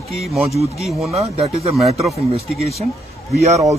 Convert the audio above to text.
की मौजूदगी होना, that is a matter of investigation. We are.